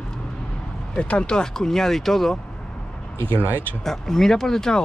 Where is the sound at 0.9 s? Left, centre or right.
Left.